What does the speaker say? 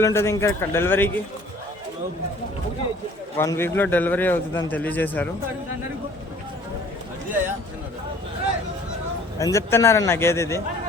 ఉంటుంది ఇంకా డెలివరీకి? 1 వీక్లో డెలివరీ అవుతుందని తెలియజేశారు. ఏం చెప్తున్నారన్న గేదె ఇది?